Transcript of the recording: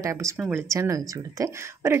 table spoon വെളിച്ചെണ്ണ ഒഴിച്ച് കൊടുത്ത് ഒരു